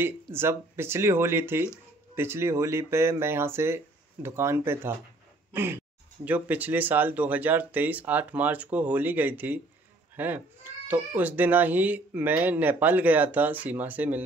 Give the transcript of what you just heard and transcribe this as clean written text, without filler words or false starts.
जब पिछली होली थी, पिछली होली पे मैं यहाँ से दुकान पे था। जो पिछले साल 2023 8 मार्च को होली गई थी, हैं, तो उस दिन ही मैं नेपाल गया था सीमा से मिलने।